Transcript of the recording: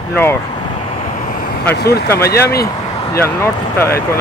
North. Al sur está Miami y al norte está Daytona.